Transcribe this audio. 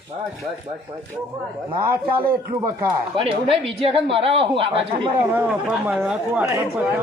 બસ બસ બસ બસ. ના ચાલે એટલું બકા. પણ એવું નહીં, બીજી વખત મારા હું આ બાજુ. મારા હવે આખું આટલા.